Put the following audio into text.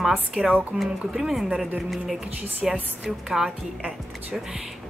Maschera o comunque prima di andare a dormire che ci si è struccati, etc.